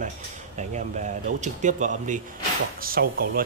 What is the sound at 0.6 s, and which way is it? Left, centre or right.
Speech, right.